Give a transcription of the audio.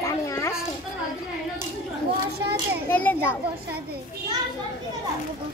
পানি আসে। ফেলে যাও।